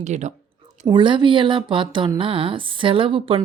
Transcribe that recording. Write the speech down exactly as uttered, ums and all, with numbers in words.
உளவியலாக பார்த்தோன்னா செலவு பண்.